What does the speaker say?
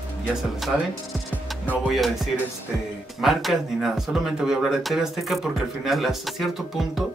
Ya se la saben. No voy a decir marcas ni nada, solamente voy a hablar de TV Azteca porque al final, hasta cierto punto,